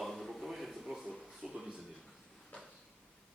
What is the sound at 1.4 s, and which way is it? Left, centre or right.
Speech, centre.